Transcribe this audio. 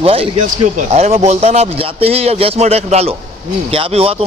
भाई गैस के ऊपर। अरे मैं बोलता ना, आप जाते ही गैस में डायरेक्ट डालो, क्या भी हुआ तो।